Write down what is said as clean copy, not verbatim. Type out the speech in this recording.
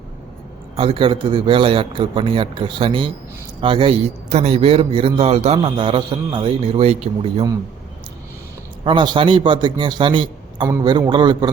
அதுக்கு அடுத்தது வேலையாட்கள், பணியாட்கள் சனி. ஆக இத்தனை பேரும் இருந்தால்தான் அந்த அரசன் அதை நிர்வகிக்க முடியும். ஆனால் சனி பார்த்துக்கங்க, சனி அவன் வெறும் உடல் உழைப்பு.